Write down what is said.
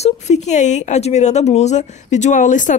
Fiquem aí admirando a blusa. Videoaula está